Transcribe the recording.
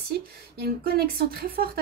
Il y a une connexion très forte.